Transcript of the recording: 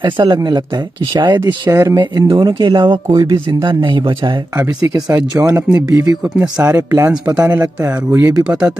ऐसा लगने लगता है कि शायद इस शहर में इन दोनों के अलावा कोई भी जिंदा नहीं बचा है। अब इसी के साथ जॉन अपनी बीवी को अपने सारे प्लान्स बताने लगता है और वो ये भी बताता